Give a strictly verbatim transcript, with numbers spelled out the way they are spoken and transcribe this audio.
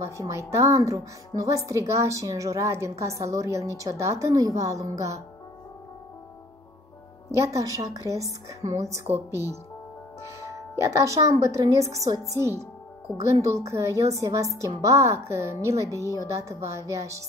Va fi mai tandru, nu va striga și înjura, din casa lor el niciodată nu-i va alunga. Iată așa cresc mulți copii. Iată așa îmbătrânesc soții, cu gândul că el se va schimba, că milă de ei odată va avea și